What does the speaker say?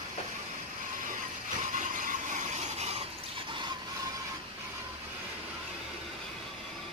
(no speech)